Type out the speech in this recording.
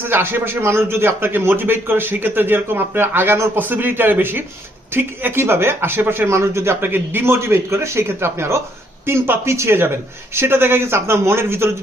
যে আশেপাশের মানুষ যদি আপনাকে মোটিভেট করে, সেক্ষেত্রে যেরকম আপনার আগানোর পসিবিলিটি আরো বেশি, ঠিক একইভাবে আশেপাশের মানুষ যদি আপনাকে ডিমোটিভেট করে, সেই ক্ষেত্রে আপনি আরো তিন পা পিছিয়ে যাবেন। সেটা দেখা গেছে আপনার মনের ভিতরে।